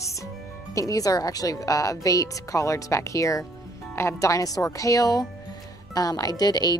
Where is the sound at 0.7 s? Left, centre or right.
Left.